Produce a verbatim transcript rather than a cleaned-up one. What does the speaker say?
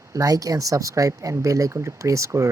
Like and subscribe and bell আইকনটি press করে।